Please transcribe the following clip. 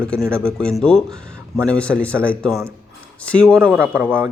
ನೀಡಬೇಕು ಎಂದು ಮನವಿ ಸಲ್ಲಿಸಲಾಯಿತು. ಸಿಒರವರ ಪರವಾಗಿ.